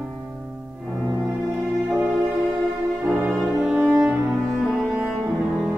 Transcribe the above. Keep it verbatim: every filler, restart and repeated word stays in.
(no speech)